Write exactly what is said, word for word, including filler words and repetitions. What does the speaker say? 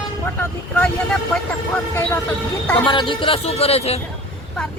મોટો દીકરો એને પોતે ફોન કર્યો તો ગીતા. તમારા દીકરા શું કરે છે? મારા.